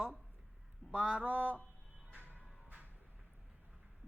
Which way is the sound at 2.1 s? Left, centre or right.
Right.